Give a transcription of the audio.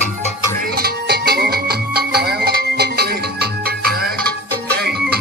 3, 4, 5, 6, 7, 8.